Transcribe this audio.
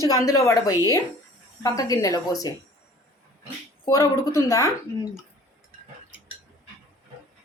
అందులో వడబోయి పక్క గిన్నెలో పోసే. కూర ఉడుకుతుందా?